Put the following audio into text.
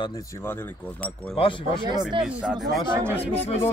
Radnici vadili, ko zna ko je Vaši radnici. Mi sadili. Vaši, mi smo svedoci.